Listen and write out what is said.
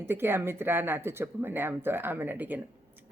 ఇంతకీ అమిత్రా నాతో చెప్పమని ఆమెను అడిగాను.